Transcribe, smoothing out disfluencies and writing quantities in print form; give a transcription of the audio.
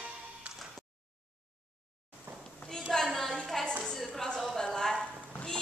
第一段呢，一开始是 crossover 来。